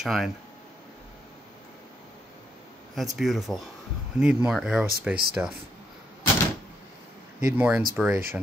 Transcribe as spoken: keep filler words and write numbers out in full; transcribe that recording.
Shine. That's beautiful. We need more aerospace stuff. Need more inspiration.